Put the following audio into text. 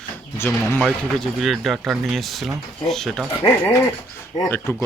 যে মুম্বাই থেকে যে ব্রিডারটা নিয়ে এসেছিলাম সেটা একটু।